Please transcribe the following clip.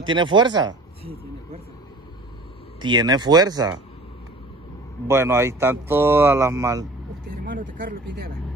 ¿Tiene fuerza? Sí, tiene fuerza. Tiene fuerza. Bueno, ahí están todas las mal. Usted es hermano de Carlos Pineda.